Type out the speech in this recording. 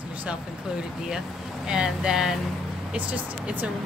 Yourself included, Dia. And then it's a